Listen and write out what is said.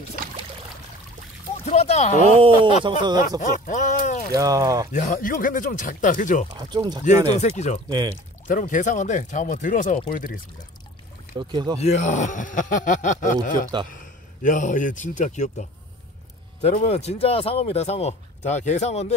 들어왔다. 오, 잡았어, 잡았어, 잡았어. 야, 야, 이거 근데 좀 작다, 그죠? 아, 조금 작긴 하네. 얘 좀 새끼죠? 네. 자, 여러분 게상어인데 자, 한번 들어서 보여드리겠습니다. 이렇게 해서. 이야. 오, 귀엽다. 야, 얘 진짜 귀엽다. 자, 여러분 진짜 상어입니다, 상어. 자, 게상어인데.